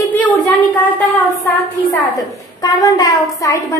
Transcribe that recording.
ऊर्जा निकालता है और साथ ही साथ कार्बन डाइऑक्साइड।